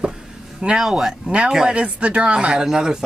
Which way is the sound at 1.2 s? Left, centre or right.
Right.